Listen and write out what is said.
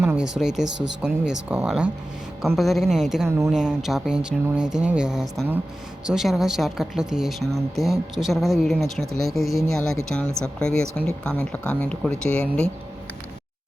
మనం ఎసురు అయితే చూసుకొని వేసుకోవాలి కంపల్సరీగా. నేనైతే నూనె చేప వేయించిన నూనె అయితే నేను వేసేస్తాను. చూశారు కదా, షార్ట్ కట్లో తీసేసాను అంతే. చూశారు కదా, వీడియో నచ్చినట్లయితే లైక్ చేయండి, అలాగే ఛానల్ సబ్స్క్రైబ్ చేసుకోండి, కామెంట్లో కామెంట్ కూడా చేయండి.